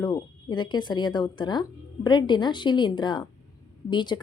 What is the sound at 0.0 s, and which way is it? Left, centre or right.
A woman's voice, centre.